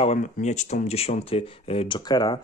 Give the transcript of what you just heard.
Mieć tom 10 Jokera.